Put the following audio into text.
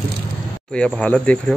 तो ये आप हालत देख रहे हो।